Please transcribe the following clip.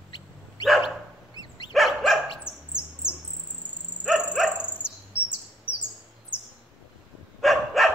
(no speech)